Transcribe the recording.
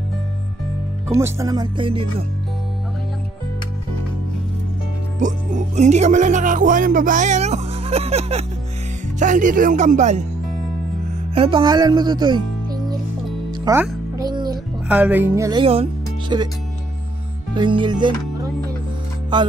Kumusta naman kayo dito? Okay lang po. Hindi ka man lang nakakuha ng babae, ano? Saan dito yung kambal? Ano pangalan mo, Tutoy? Reniel po. Ha? Reniel po. Ah, Rainiel. Ayun. Si Rainiel din. Roniel. Ah,